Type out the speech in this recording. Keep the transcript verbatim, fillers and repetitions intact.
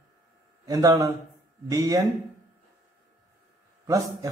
എന്താണ്? D N plus.